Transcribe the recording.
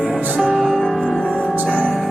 ฉันหัวใจ